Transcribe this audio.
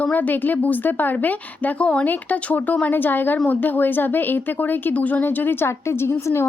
তোমরা দেখলে বুঝতে পারবে। দেখো অনেকটা ছোট মানে জায়গার মধ্যে হয়ে যাবে। এতে করে কি দুজনের যদি চারটে জিন্স নেওয়া।